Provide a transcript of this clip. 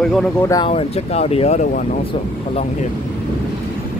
We're gonna go down and check out the other one also along here.